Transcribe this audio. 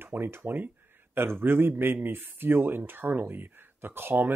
2020 that really made me feel internally the calmest.